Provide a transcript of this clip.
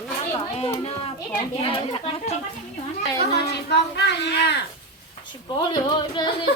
Tsis paub li.